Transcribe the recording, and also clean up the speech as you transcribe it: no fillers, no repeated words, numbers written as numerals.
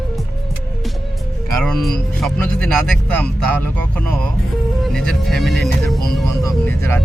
কারণ স্বপ্ন যদি না দেখতাম তাহলে কখনো নিজের ফ্যামিলি, নিজের বন্ধু বান্ধব, নিজের।